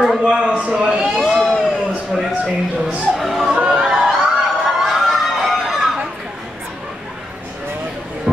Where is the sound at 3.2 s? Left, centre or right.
Centre.